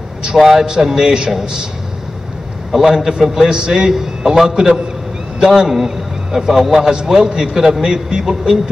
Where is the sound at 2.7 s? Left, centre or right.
Centre.